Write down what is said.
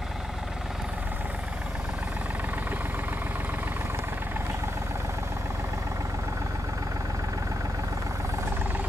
(no speech)